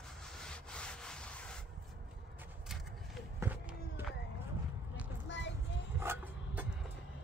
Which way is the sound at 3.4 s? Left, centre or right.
Centre.